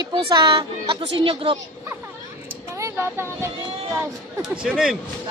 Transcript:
Po sa Patrocinio Group. Kami bata nga nag-crush. Sinin?